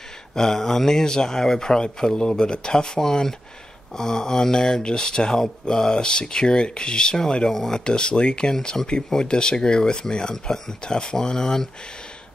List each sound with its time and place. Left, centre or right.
0.3 s speech: centre